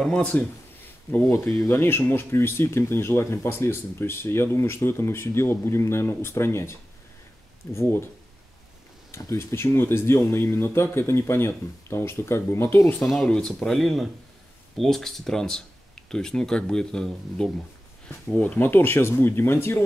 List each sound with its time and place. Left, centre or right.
0.0 s speech: centre
1.1 s speech: left
9.4 s speech: left
13.0 s speech: centre
18.6 s speech: left